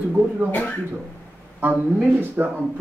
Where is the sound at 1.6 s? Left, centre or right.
Right.